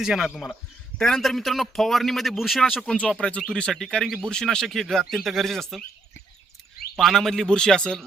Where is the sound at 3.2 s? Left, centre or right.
Left.